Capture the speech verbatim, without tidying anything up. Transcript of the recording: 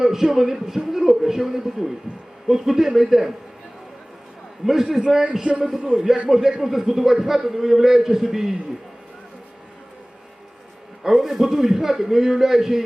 Що вони, що вони роблять, що вони будують? От куди ми йдемо? Ми ж не знаємо, що ми будуємо. Як можна, як можна збудувати хату, не уявляючи собі її? А вони будують хату, не уявляючи.